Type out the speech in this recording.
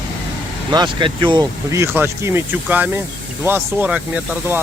Наш котел Вихлач такими тюками 2,40 метр.